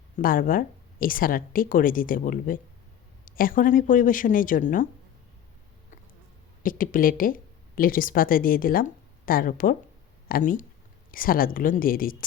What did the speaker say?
বারবার এই সালাদটি করে দিতে বলবে। এখন আমি পরিবেশনের জন্য একটি প্লেটে লেটুস পাতা দিয়ে দিলাম, তার উপর আমি সালাদগুলো দিয়ে দিচ্ছি।